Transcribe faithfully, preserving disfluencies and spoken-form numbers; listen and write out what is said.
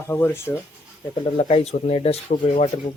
वर्ष या कलरला काहीच होत नाही. डस्ट प्रूफ आहे, वॉटरप्रूफ.